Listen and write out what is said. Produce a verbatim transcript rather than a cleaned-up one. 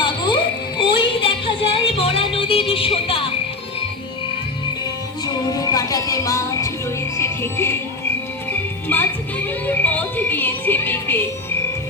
মাগো, ওই দেখা যায় মরা নদীর সোতা। জোর কাটাতে মাছ রয়েছে ঢেকে, মাঝখানে পথ গিয়েছে বেঁকে।